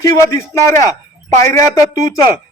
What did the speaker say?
व दिसणाऱ्या पायऱ्या तर तूच.